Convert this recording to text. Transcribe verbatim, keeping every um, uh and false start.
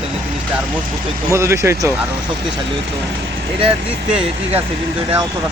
তাহলে জিনিসটা আর মজবুত হইতো, মজবুত বিষয় তো। আরো শক্তিশালী হইতো। এটা দিচ্ছে ঠিক আছে, কিন্তু এটা অতটা।